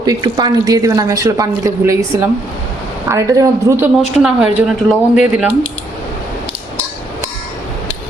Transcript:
একটু পানি দিয়ে দিবেন, আমি আসলে পানি দিতে ভুলে গেছিলাম। আর এটা যেন দ্রুত নষ্ট না হয় এর জন্য একটু লবণ দিয়ে দিলাম।